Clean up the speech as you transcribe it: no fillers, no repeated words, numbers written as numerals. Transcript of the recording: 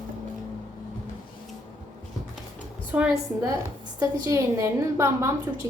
Sonrasında Strateji Yayınları'nın Bam Bam Türkçe